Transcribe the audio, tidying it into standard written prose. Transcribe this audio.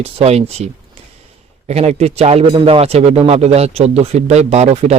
6 ইঞ্চি। এখানে একটি child bedroom দেওয়া আছে। বেডরুম আপনি দেওয়া 14 feet by 12 fit.